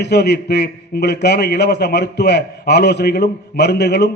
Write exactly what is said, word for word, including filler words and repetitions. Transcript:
பரிசோதித்து உங்களுக்கான இலவச மருத்துவ ஆலோசனைகளும் மருந்துகளும்.